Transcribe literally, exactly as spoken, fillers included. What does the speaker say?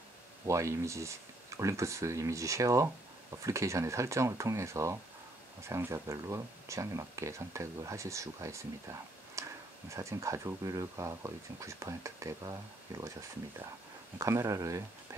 OI 이미지, 올림푸스 이미지 쉐어 어플리케이션의 설정을 통해서 사용자별로 취향에 맞게 선택을 하실 수가 있습니다. 사진 가져오기가 거의 지금 구십 퍼센트대가 이루어졌습니다. 카메라를.